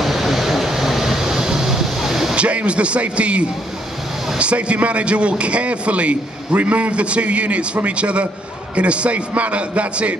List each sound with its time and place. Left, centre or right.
0.0 s vehicle: centre
2.3 s a man's voice: right